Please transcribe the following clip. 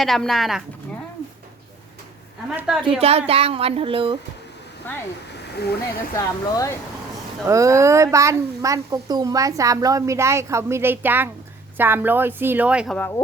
ดำนาน่ะ ยัง เอามาต่อเดียว ชูเจ้าจ้างวันทะลือ ไม่ อูเนี่ยก็ 300 เอ้ย บ้านกกตูมว่า 300 ไม่ได้ เขาไม่ได้จ้าง 300 400 เขาว่า โอ